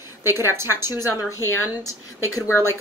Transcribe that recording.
They could have tattoos on their hand. They could wear like